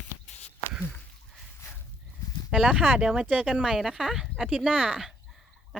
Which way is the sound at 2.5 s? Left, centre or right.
Centre.